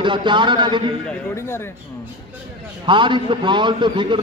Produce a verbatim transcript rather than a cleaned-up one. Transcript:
چار رن آ گئے جی۔ ریکارڈنگ کر رہے۔ ہر اک بال تے وکٹ۔